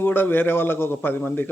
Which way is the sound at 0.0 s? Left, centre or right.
Left.